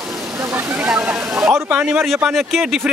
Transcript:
अरू पानीमा र यो पानीमा के डिफरेन्स?